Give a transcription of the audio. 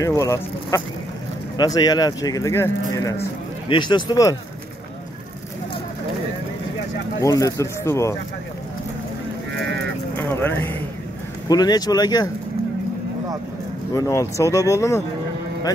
Bolasi. Rosa yalab shekilli enasi. Nechta suti bor? 10 litr suti bor. Puli necha pul aka? 16. Savdo bo'ldimi?